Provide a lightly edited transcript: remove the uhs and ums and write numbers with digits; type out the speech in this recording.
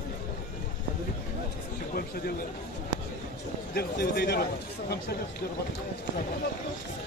خمسة ديال خمسة ديال.